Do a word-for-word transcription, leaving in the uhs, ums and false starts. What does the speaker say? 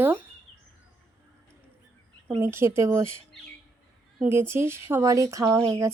আমি খেতে বস গেছি, সবারই খাওয়া হয়ে গেছে।